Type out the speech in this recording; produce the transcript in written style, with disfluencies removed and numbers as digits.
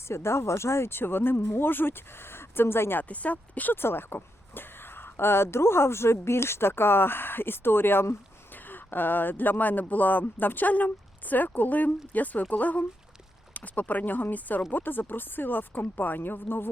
Да, вважають, що вони можуть цим зайнятися, і що це легко. Друга вже більш така історія для мене була навчальна. Це коли я свою колегу з попереднього місця роботи запросила в компанію в нову.